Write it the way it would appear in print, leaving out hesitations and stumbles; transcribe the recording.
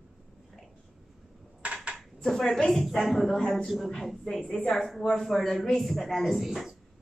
Okay. So for a basic example, you don't have to look at this. These are more for the risk analysis.